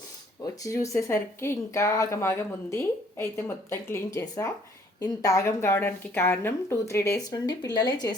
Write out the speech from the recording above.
వచ్చి చూసేసరికి ఇంకా ఆగమాగం ఉంది. అయితే మొత్తం క్లీన్ చేసా. ఇంత ఆగం కావడానికి కారణం 2-3 డేస్ నుండి పిల్లలే.